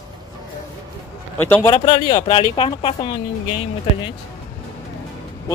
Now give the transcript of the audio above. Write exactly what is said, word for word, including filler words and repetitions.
Ou então bora pra ali, ó. Pra ali quase não passa ninguém, muita gente.